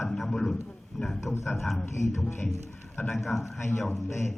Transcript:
รรพบุรุษนะทุกสถานที่ทุกแห่งอันนั้นก็ให้โยมได้